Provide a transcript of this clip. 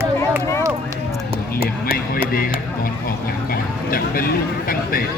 เหลี่ยมไม่ค่อยดีครับบอลออกหลังไปจะเป็นลูกตั้งเตะ